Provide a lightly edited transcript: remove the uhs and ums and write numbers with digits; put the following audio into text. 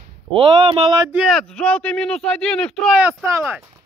О, молодец! Желтый минус один, их трое осталось!